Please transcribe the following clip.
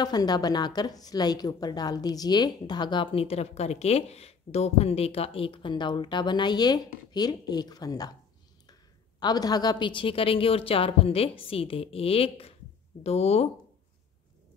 फंदा बनाकर सिलाई के ऊपर डाल दीजिए। धागा अपनी तरफ करके दो फंदे का एक फंदा उल्टा बनाइए, फिर एक फंदा। अब धागा पीछे करेंगे और चार फंदे सीधे, 1 2।